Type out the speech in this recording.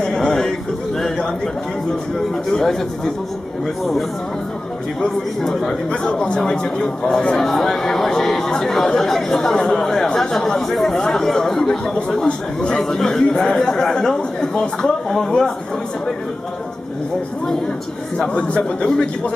Ouais, ça c'était pas beaucoup. J'ai pas vomi, moi. J'ai pas ça partir dans les camions. Ouais, mais moi j'ai essayé de me Non, je pense pas, on va voir. Comment il s'appelle? C'est un pote à où le mec qui prend?